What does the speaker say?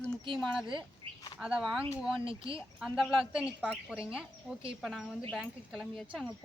முக்கியமானது. அதை வாங்குவோம் இன்னைக்கு. அந்த விளாக் தான் இன்றைக்கி பார்க்க போகிறீங்க. ஓகே, இப்போ நாங்கள் வந்து பேங்க்குக்கு கிளம்பியாச்சு. அங்கே.